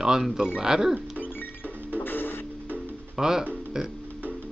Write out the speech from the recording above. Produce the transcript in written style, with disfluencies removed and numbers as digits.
On the ladder? What?